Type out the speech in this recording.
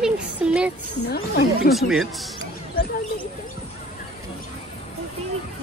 Smiths. No. Eating Smiths?